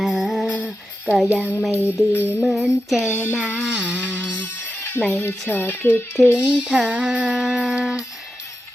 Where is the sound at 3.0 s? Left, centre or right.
Left.